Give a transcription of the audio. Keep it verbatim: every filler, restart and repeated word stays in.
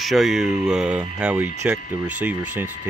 Show you uh, how we check the receiver sensitivity.